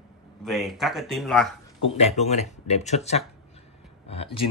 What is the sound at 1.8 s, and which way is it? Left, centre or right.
Speech, centre.